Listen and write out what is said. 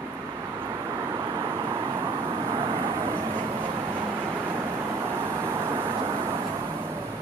(no speech)